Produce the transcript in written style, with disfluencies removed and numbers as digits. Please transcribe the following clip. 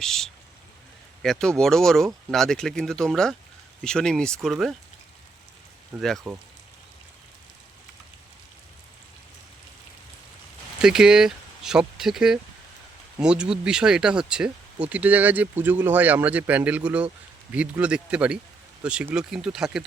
এত বড় বড় না দেখলে কিন্তু তোমরা ভীষণই মিস করবে। দেখো, থেকে সব থেকে মজবুত বিষয় এটা হচ্ছে, প্রতিটা জায়গায় যে পুজোগুলো হয়, আমরা যে প্যান্ডেলগুলো ভিতগুলো দেখতে পারি, তো সেগুলো কিন্তু থাকে।